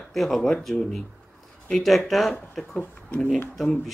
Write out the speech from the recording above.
হবার জো নেই। এইটা একটা খুব মানে একদম।